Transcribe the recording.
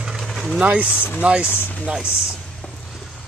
Nice, nice, nice.